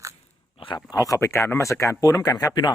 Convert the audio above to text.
นะครับเอาเข้าไปกราบนมัสการปูน้ำกันครับพี่น้อง